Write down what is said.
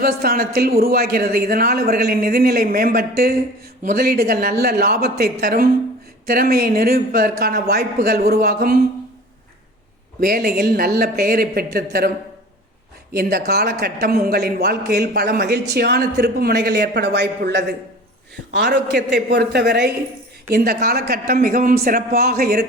செல்வஸ்தானத்தில் உருவாகிறது. இதனால் இவர்களின் நிதிநிலை மேம்பட்டு முதலீடுகள் நல்ல லாபத்தை தரும். திறமையை நிரூபிப்பதற்கான வாய்ப்புகள் உருவாகும். வேலையில் நல்ல பெயரை பெற்றுத்தரும். இந்த காலகட்டம் உங்களின் வாழ்க்கையில் பல மகிழ்ச்சியான திருப்பு முனைகள் ஏற்பட வாய்ப்புள்ளது. ஆரோக்கியத்தை பொறுத்தவரை இந்த காலகட்டம் மிகவும் சிறப்பாக இருக்கும்.